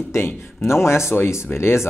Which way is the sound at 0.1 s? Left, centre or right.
Left.